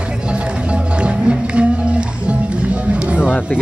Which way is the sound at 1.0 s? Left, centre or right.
Centre.